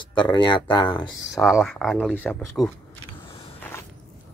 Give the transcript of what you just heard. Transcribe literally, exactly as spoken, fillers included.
Ternyata salah analisa bosku.